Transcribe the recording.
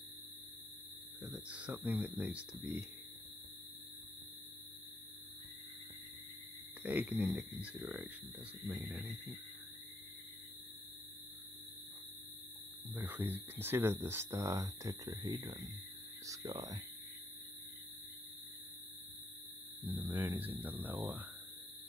So that's something that needs to be taken into consideration. Doesn't mean anything. But if we consider the star tetrahedron sky, and the moon is in the lower